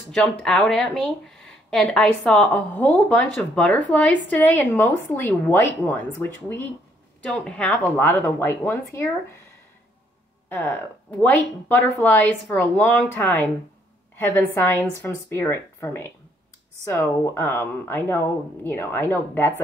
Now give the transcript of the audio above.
Jumped out at me. And I saw a whole bunch of butterflies today, and mostly white ones, which we don't have a lot of the white ones here. White butterflies for a long time have been signs from spirit for me. So I know, you know, I know that's